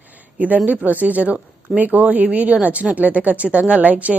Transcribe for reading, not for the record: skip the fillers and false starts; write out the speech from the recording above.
ఇదండి ప్రొసీజరు. మీకు ఈ వీడియో నచ్చినట్లయితే ఖచ్చితంగా లైక్ చేయండి.